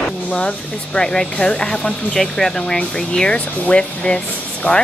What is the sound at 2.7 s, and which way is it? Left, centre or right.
Speech, left.